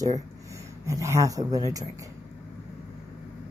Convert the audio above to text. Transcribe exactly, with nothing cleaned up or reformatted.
And half I'm gonna drink.